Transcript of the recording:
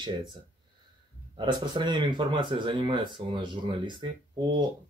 Распространением информации занимаются у нас журналисты по